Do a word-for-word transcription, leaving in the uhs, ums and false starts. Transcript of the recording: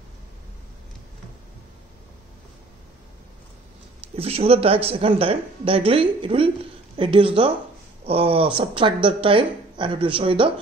If you show the tag second time, directly it will reduce the uh, subtract the time and it will show you the.